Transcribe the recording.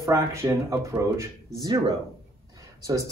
Fraction approach 0? So as